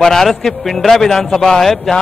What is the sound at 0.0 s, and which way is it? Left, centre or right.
A man's voice, centre.